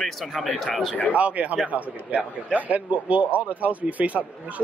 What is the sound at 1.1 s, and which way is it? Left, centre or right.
A man's voice, right.